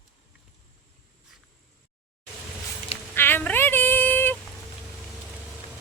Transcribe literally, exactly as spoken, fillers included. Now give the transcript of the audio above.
I am ready.